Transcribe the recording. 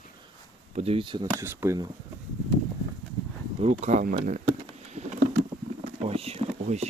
Подивіться на цю спину. Рука в мене. Ой, ой.